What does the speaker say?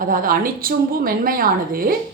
அதாவது அனிச்சம்பூ மென்மையானது.